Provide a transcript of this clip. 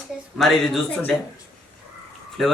మరి ఇది చూస్తుంటే.